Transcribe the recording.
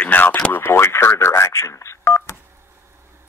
Now to avoid further actions.